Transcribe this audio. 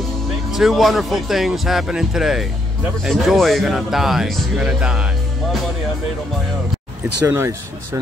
Two wonderful things happening today. Enjoy, you're gonna die. You're gonna die. My money I made on my own. It's so nice. It's so